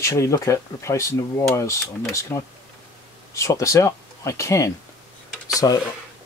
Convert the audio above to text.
Actually look at replacing the wires on this. Can I swap this out? I can. So